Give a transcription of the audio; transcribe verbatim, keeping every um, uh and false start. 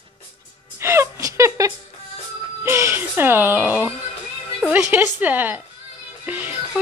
Oh, what is that?